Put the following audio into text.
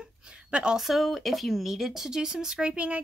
But also, if you needed to do some scraping, I